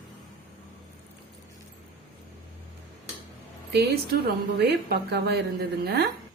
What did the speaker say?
டேஸ்ட்டும் ரொம்பவே பக்காவா இருந்ததுங்க.